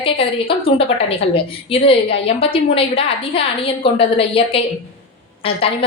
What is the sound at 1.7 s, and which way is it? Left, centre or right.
A woman's voice, left.